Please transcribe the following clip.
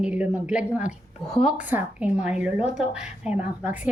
Lumaglag yung aking buhok sa aking mga niluluto. Kaya mga kapaksiw,